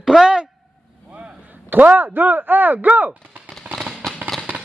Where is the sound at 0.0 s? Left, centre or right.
Centre.